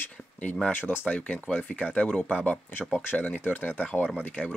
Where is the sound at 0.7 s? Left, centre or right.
Left.